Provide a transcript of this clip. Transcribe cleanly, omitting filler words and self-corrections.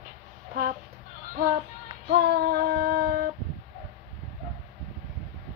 Pop, pop, pop.